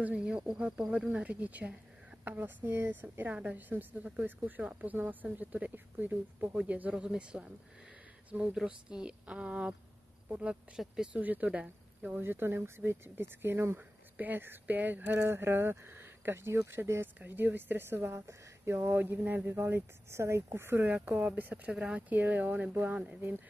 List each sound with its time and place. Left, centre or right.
0.0 s a woman's voice: centre; by 2.9 s right
2.9 s a woman's voice: right
12.2 s speech: right
13.7 s speech: right
17.2 s speech: right
19.6 s speech: right; by 22.0 s centre
22.1 s a woman's voice: right